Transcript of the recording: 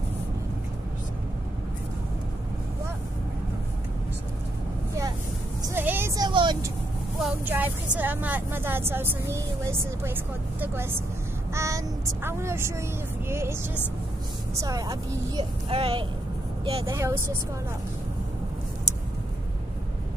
What? Yeah, so it is a long, long drive because I'm at my dad's house and he lives in a place called Douglas. And I want to show you the view. It's just, sorry, a beaut. Alright, yeah, the hill's just gone up.